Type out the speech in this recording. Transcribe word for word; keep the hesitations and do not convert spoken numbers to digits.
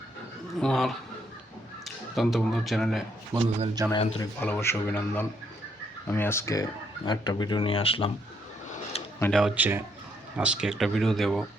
আমার তন্ত্রবন্ধু চ্যানেলে বন্ধুদের জানাই আন্তরিক ভালোবাসা, অভিনন্দন। আমি আজকে একটা ভিডিও নিয়ে আসলাম। এটা হচ্ছে আজকে একটা ভিডিও দেব।